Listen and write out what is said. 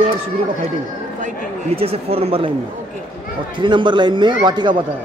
और सुग्रीव का फाइटिंग नीचे से 4 नंबर लाइन में, और 3 नंबर लाइन में वाटिका बताया।